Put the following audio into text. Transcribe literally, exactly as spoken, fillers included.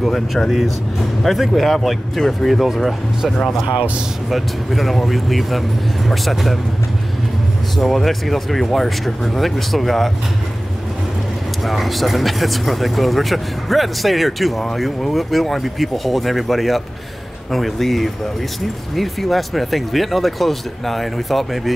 Go ahead and try these. I think we have like two or three of those are sitting around the house, but we don't know where we leave them or set them. So uh, the next thing is also gonna be wire strippers. I think we still got uh, seven minutes before they close. We're, trying, we're not to stay in here too long. We, we don't want to be people holding everybody up when we leave, but we just need, need a few last minute things. We didn't know they closed at nine. We thought maybe.